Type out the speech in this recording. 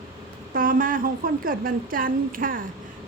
ต่อมาของคนเกิดวันจันทร์ค่ะ